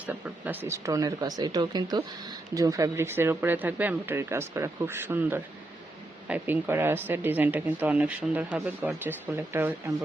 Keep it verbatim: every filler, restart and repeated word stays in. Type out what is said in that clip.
তারপর প্লাস স্টোনের কাজ। এটাও কিন্তু জুম ফ্যাব্রিক্সের উপরে থাকবে, এমব্রয়ডারি কাজ করা, খুব সুন্দর পাইপিং করা আছে। ডিজাইনটা কিন্তু অনেক সুন্দর হবে, গর্জিয়াস ফুল একটা।